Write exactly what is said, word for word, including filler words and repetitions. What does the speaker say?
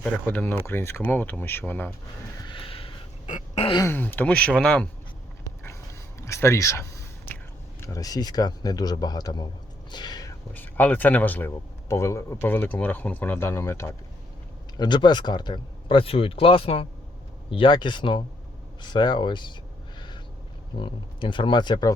Переходимо на українську мову, тому що вона тому що вона старіша. Російська не дуже багата мова. Ось. Але це не важливо по, вел- по великому рахунку на даному етапі. G P S-карти працюють класно, якісно, все ось. М, Інформація про.